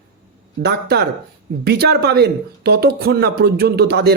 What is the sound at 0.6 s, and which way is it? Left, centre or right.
A man's voice, right.